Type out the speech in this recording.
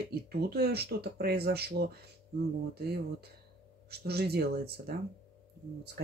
И тут что-то произошло. Вот, и вот что же делается, да? Вот.